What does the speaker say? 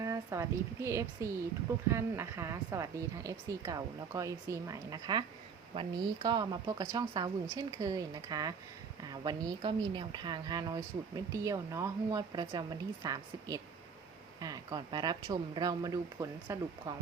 สวัสดีพี่พี่ FC ทุกๆท่านนะคะ สวัสดีทั้ง FC เก่าแล้วก็ FC ใหม่นะคะ วันนี้ก็มาพบกับช่องสาวหวึงเช่นเคยนะคะ วันนี้ก็มีแนวทางฮานอยสูตรเม็ดเดียวเนาะงวดประจำวันที่ 31ก่อนไปรับชมเรามาดูผลสรุปของ